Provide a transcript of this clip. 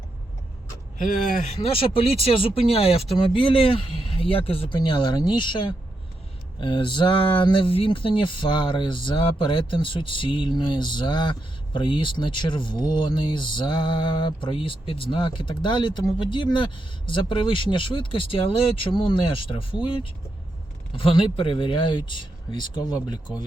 Наша поліція зупиняє автомобілі, як і зупиняла раніше, за неввімкнені фари, за перетин суцільної, за проїзд на червоний, за проїзд під знак і так далі, тому подібне, за перевищення швидкості, але чому не штрафують? Вони перевіряють військово-облікові.